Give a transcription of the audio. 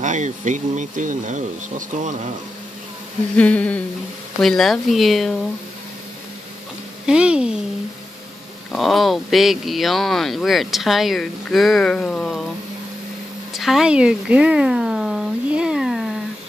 Now you're feeding me through the nose. What's going on? We love you. Hey. Oh, big yawn. We're a tired girl. Tired girl. Yeah.